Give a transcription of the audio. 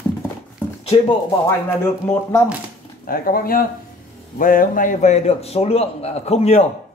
Chế độ bảo hành là được 1 năm. Đấy các bác nhá. Về hôm nay về được số lượng không nhiều.